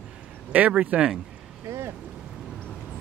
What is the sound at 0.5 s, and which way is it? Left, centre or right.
Speech, right.